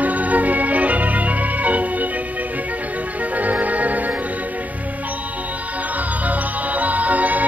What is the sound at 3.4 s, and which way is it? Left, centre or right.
Music, right.